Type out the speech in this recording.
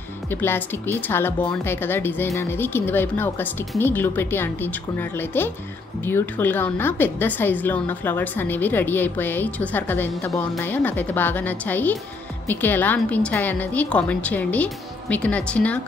ఈ ప్లాస్టిక్వి చాలా బాగుంటాయి కదా డిజైన్ అనేది. కింది వైపున ఒక స్టిక్ని గ్లూ పెట్టి అంటించుకున్నట్లయితే బ్యూటిఫుల్గా ఉన్న పెద్ద సైజులో ఉన్న ఫ్లవర్స్ అనేవి రెడీ అయిపోయాయి. చూసారు కదా ఎంత బాగున్నాయో, నాకైతే బాగా నచ్చాయి. మీకు ఎలా అనిపించాయి అన్నది కామెంట్ చేయండి. మీకు నచ్చిన